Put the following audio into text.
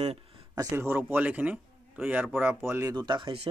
আছিল সৰু পোৱালিখিনি, তো ইয়াৰ পৰা পোৱালি দুটা খাইছে।